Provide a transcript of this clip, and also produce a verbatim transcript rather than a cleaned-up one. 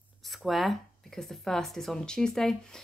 square because the first is on Tuesday.